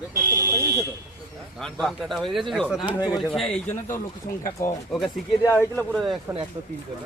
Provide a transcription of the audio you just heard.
ধান টান কাটা হয়ে গেছে তো? 103 হয়ে গেছে। এই জন্য তো লোক সংখ্যা কম। ওকে শিখিয়ে দেওয়া হয়েছিল পুরো, এখন 103 চলছে।